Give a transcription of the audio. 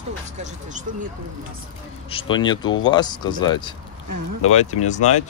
Скажите, что нету у нас? Что нету у вас, сказать? Давайте мне, знаете,